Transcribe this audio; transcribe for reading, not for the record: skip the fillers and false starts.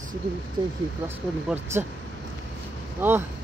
सिक्किम चाहिँ क्रस गर्नुपर्छ।